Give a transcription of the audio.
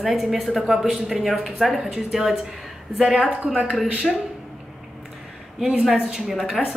Знаете, вместо такой обычной тренировки в зале хочу сделать зарядку на крыше. Я не знаю, зачем я накрасила.